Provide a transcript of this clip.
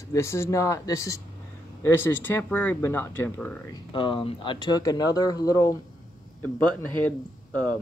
This is not, this is temporary, but not temporary. I took another little button head.